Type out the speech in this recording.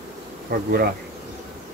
Făguraș.